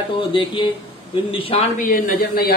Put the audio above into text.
तो देखिए निशान भी ये नजर नहीं।